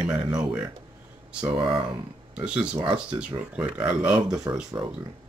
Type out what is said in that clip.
Out of nowhere. So let's just watch this real quick. I love the first Frozen.